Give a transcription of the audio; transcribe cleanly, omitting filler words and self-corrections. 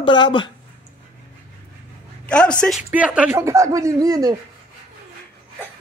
Braba. Ah, você é esperta, jogar água em mim, né?